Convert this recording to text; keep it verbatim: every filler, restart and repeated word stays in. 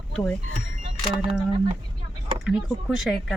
बघतोय. तर अं, मी खूप खुश आहे. कारण.